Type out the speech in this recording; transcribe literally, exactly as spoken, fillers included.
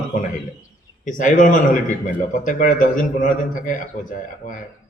Phone আহিলে। C চাৰিবাৰমান হ'লে treatment লয়, প্ৰত্যেকবাৰে দহ দিন পোন্ধৰ দিন থাকে, আকৌ যায়, আকৌ আহে।